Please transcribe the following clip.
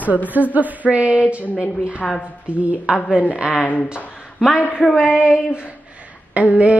So this is the fridge, and then we have the oven and microwave, and then